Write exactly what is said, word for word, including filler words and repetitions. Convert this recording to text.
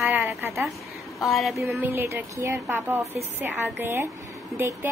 आ रखा था और अभी मम्मी लेट रखी है और पापा ऑफिस से आ गए हैं। देखते हैं।